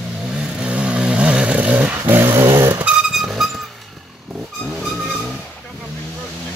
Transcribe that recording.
Coming up his first.